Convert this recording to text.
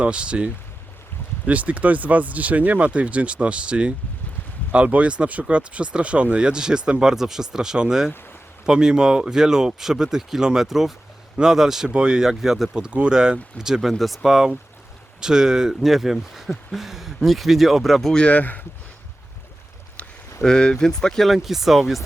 Wdzięczności. Jeśli ktoś z Was dzisiaj nie ma tej wdzięczności, albo jest na przykład przestraszony, ja dzisiaj jestem bardzo przestraszony, pomimo wielu przebytych kilometrów, nadal się boję, jak wjadę pod górę, gdzie będę spał, czy nie wiem, nikt mnie nie obrabuje. Więc takie lęki są. Jest.